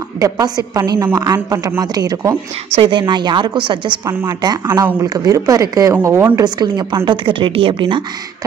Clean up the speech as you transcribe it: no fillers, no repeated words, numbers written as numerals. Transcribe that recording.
Deposit பண்ணி நம்ம earn பண்ணுற மாதிரி இருக்கும். ஸோ இதை நான் யாருக்கும் சஜஸ்ட் பண்ண மாட்டேன். ஆனால் உங்களுக்கு விருப்பம் இருக்குது, உங்கள் ஓன் ரிஸ்கில் நீங்கள் பண்ணுறதுக்கு ரெடி அப்படின்னா.